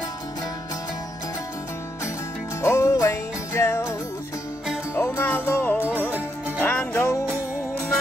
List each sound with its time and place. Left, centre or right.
2.6 s music: left
4.9 s music: left
5.8 s music: right
6.6 s music: left